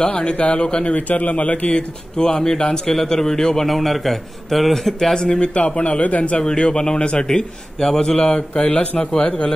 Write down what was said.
आणि त्या लोकांनी विचारलं मला की तू आम्ही डान्स केला तर व्हिडिओ बनवणार काय, तर त्याच निमित्त आपण आलोय त्यांचा व्हिडिओ बनवण्यासाठी. या बाजूला कैलाश नाकू आहेत. कैलाश.